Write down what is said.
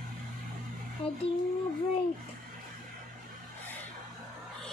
I taking a break.